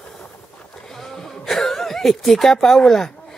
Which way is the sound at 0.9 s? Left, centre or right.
Centre.